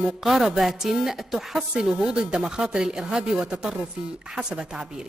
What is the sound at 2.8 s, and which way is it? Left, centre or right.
A man's voice, centre.